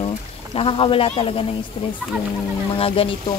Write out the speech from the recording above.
Nakakawala talaga ng stress yung mga ganitong.